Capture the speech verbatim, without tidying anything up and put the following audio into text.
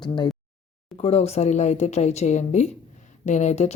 కూడా ఒకసారి ఇలా అయితే ట్రై చేయండి. నేనైతే.